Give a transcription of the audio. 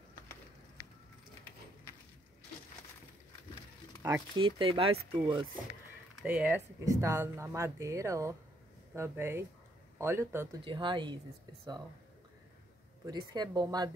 Aqui tem mais duas. Tem essa que está na madeira, ó, também. Olha o tanto de raízes, pessoal. Por isso que é bom madeira.